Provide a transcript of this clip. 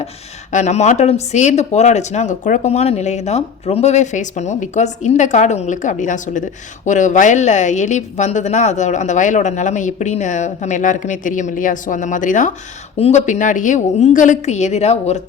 நம்ம ஆற்றலும் சேர்ந்து போராடுச்சுன்னா அங்கே குழப்பமான நிலையை தான் ரொம்பவே ஃபேஸ் பண்ணுவோம். Because இந்த கார்டு உங்களுக்கு அப்படி தான் சொல்லுது. ஒரு வயலில் எலி வந்ததுன்னா அதோட அந்த வயலோட நிலைமை எப்படின்னு நம்ம எல்லாருக்குமே தெரியும் இல்லையா? ஸோ அந்த மாதிரி தான் உங்கள் பின்னாடியே உங்களுக்கு எதிராக.